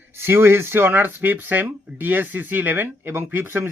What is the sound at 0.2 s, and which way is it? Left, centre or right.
Speech, right.